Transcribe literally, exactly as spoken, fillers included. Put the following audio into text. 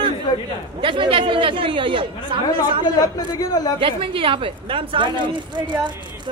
Jasmine Jasmine Jasmine ma'am आपके left में देखिए ना, लेफ्ट। जैस्मिन जी यहाँ पे। मैम सामने।